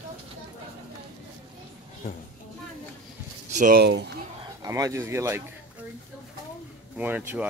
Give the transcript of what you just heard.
So I might just get like one or two.